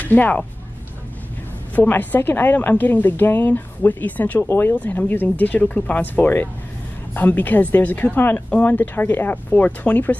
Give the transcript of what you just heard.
Now, for my second item, I'm getting the Gain with essential oils, and I'm using digital coupons for it because there's a coupon on the Target app for 20%